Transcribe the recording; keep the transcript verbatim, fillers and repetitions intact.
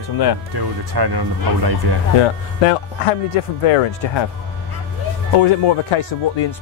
From there. Do all the turning on the pole lathe, yeah. Yeah. Now, how many different variants do you have? Or is it more of a case of what the